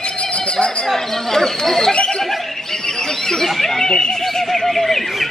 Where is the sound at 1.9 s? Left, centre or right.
Left.